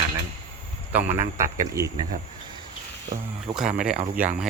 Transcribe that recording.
ดนั้น ต้องมานั่งตัดกันอีกนะครับ ลูกค้าไม่ได้เอาลูกยางมาให้